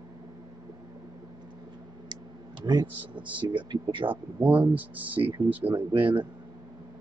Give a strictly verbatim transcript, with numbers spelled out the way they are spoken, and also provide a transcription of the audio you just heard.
All right, so let's see. We got people dropping ones. Let's see who's gonna win.